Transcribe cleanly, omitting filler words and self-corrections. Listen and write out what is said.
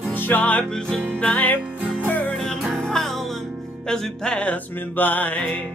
sharp as a knife. Heard him howling as he passed me by.